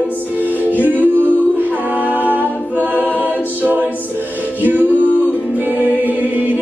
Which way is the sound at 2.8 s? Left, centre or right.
Right.